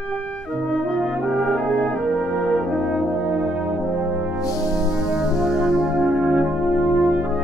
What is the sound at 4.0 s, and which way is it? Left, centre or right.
Brass instrument, right.